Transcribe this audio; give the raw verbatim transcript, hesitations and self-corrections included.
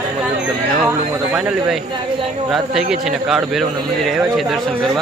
એકદમ નવા બ્લોગમાં. તો ફાઇનલી ભાઈ, રાત થઈ ગઈ છે ને કાળ ભૈરવના મંદિરે આવ્યા છે દર્શન કરવા.